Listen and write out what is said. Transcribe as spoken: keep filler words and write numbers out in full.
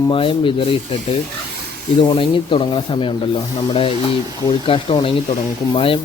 കുമ്മായം വിതറിയിട്ടിട്ട് ഇത് ഉണങ്ങി തുടങ്ങുന്ന സമയമുണ്ടല്ലോ, നമ്മുടെ ഈ കോഴിക്കാഷ്ടം ഉണങ്ങി തുടങ്ങും. കുമ്മായം.